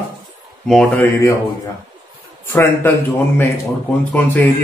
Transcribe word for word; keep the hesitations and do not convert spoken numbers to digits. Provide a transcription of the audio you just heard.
Motor area हो गया। Frontal zone में और कौन कौन से एरिया?